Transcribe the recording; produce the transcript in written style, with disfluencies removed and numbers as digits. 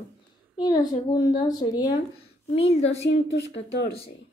Y la segunda sería 1214.